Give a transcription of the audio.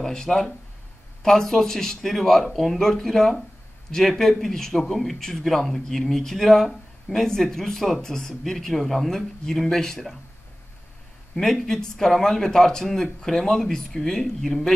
Arkadaşlar. Tassos çeşitleri var 14 lira. CP piliç lokum 300 gramlık 22 lira. Mezzet Rus salatası 1 kilogramlık 25 lira. McVitie's karamel ve tarçınlı kremalı bisküvi 25.